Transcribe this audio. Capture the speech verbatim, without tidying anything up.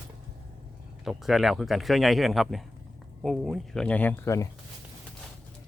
ตกเครือแล้วคือกันเครือใหญ่คือกันครับเนี่ย โอ้ยเครือใหญ่แห้งเครือนี่